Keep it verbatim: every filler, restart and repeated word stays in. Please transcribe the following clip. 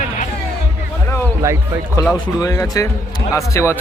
Light fight খোলাও শুরু হয়ে গেছে। আসছে বছর।